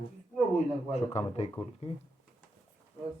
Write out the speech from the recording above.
Spróbuj nakładać. Szukamy tej kurtki. Raz.